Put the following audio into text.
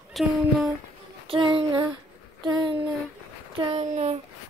Turner, Turner, Turner, Turner.